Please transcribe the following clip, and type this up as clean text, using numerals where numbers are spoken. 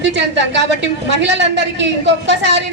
చెందుతాం. కాబట్టి మహిళలందరికీ ఇంకొకసారి.